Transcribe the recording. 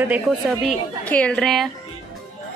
देखो सभी खेल रहे हैं।